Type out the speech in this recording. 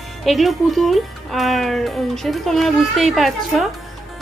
এগুলো পুতুল, আর সে তো তোমরা বুঝতেই পারছো।